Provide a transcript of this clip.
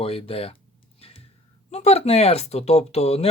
Йде. Ну, партнерство, тобто не.